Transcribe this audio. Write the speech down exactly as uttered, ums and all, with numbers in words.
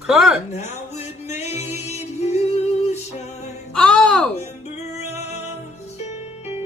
Kurt. And how it made you shine. Oh! Remember us.